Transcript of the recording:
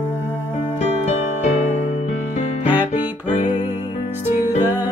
Happy praise to the